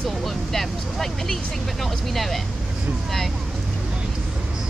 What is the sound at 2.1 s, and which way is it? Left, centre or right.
Speech, centre.